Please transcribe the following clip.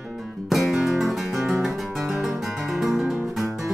(no speech)